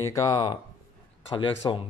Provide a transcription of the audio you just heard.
นี้ก็ เขาเลือกส่ง